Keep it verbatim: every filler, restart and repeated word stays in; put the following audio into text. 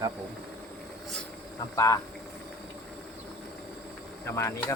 ครับผม น้ำปลา ประมาณนี้ครับ